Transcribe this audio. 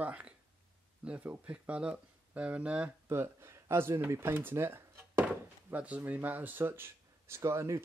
Crack. I don't know if it'll pick that up there and there, but as we're going to be painting it, that doesn't really matter as such. It's got a new